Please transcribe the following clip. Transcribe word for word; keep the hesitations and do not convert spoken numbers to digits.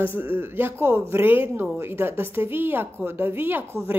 jako vredno i da, da ste vi jako, da vi jako